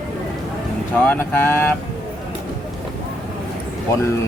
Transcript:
1 ช้อนนะครับ คน